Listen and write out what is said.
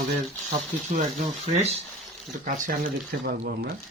আমাদের সবকিছু একদম ফ্রেশ, একটু কাছে আনলে দেখতে পারবো আমরা।